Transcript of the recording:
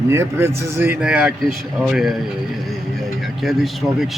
Nieprecyzyjne jakieś, ojej, ojej, ojej. A kiedyś człowiek